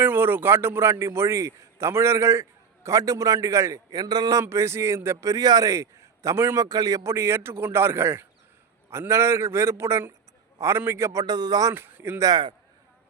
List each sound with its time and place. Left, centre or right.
0.0 s a man's voice: right
3.9 s a man's voice: right
4.4 s a man's voice: right
5.3 s a man's voice: right
6.6 s a man's voice: right
7.0 s a man's voice: right
11.3 s a man's voice: right
11.7 s speech: right
12.2 s a man's voice: right